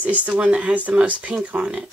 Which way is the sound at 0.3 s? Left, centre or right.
Right.